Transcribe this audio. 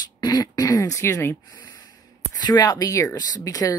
Excuse me. Throughout the years, because